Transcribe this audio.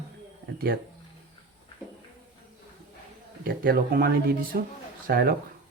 এতিয়া তেল অকণমানেই দি দিছোঁ, চাই লওক।